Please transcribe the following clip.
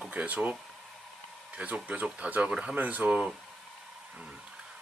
계속 계속 계속 다작을 하면서.